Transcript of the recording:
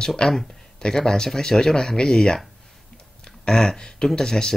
Số âm thì các bạn sẽ phải sửa chỗ này thành cái gì ạ? À, chúng ta sẽ sửa.